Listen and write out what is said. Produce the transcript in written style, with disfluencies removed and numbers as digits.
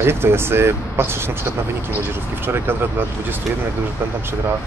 A jak to jest? Patrzysz na przykład na wyniki młodzieżówki. Wczoraj kadra dla 21, jak dobrze pamiętam, przegrała.